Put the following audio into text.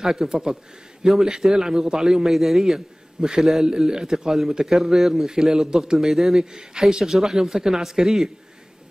حاكم فقط. اليوم الاحتلال عم يضغط عليهم ميدانيا من خلال الاعتقال المتكرر، من خلال الضغط الميداني. حي الشيخ جراح اليوم ثكنة عسكرية.